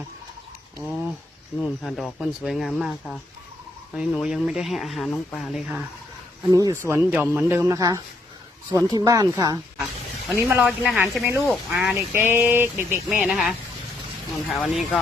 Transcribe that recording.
อ๋อนู่นค่ะ ดอกคนสวยงามมากค่ะ วันนี้หนูยังไม่ได้ให้อาหารน้องปลาเลยค่ะ อันนี้อยู่สวนหย่อมเหมือนเดิมนะคะ สวนที่บ้านค่ะ วันนี้มารอกินอาหารใช่ไหมลูกเด็กๆเด็กๆแม่นะคะ นู่นค่ะ วันนี้ก็